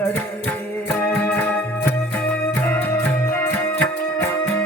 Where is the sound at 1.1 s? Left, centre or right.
Centre.